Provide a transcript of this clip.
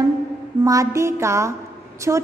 मादे का छोटा।